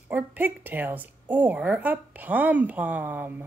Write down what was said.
or pigtails or a pom-pom.